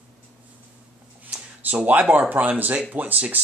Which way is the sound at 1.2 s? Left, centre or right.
Right.